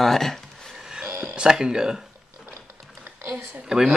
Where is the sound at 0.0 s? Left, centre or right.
Centre.